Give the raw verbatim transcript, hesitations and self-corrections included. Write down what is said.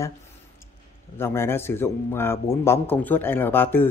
Dòng này nó sử dụng bốn bóng công suất L ba mươi tư.